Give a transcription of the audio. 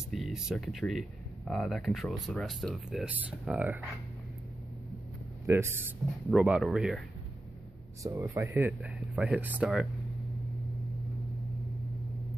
The circuitry that controls the rest of this robot over here. So if I hit start,